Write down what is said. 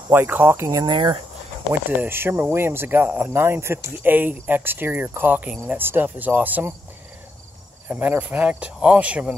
White caulking in there. Went to Sherwin Williams and got a 950A exterior caulking. That stuff is awesome. As a matter of fact, all Sherwin.